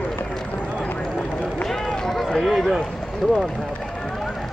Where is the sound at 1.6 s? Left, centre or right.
Centre.